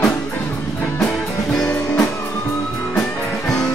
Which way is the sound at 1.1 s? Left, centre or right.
Centre.